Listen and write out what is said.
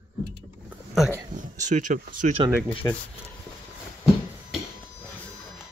Okay, switch on the ignition.